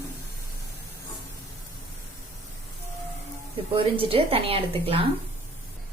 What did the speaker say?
இது பொரிஞ்சிட்டு தனியாக எடுத்துக்கலாம்.